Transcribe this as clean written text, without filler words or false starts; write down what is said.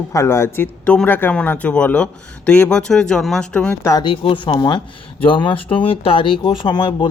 ভালো আছি। তোমরা কেমন আছো বলো? তো এবছরের জন্মাষ্টমীর তারিখ ও সময়, জন্মাষ্টমীর তারিখ ও সময়।